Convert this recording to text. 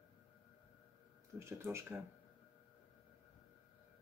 Tu jeszcze troszkę.